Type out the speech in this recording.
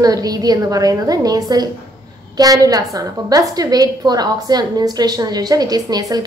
ഒരു രീതി എന്ന് പറയുന്നത് നേസൽ കാനുലാസ് ആണ്. അപ്പോൾ best way for oxygen administration എന്ന് ചോദിച്ചാൽ it is nasal.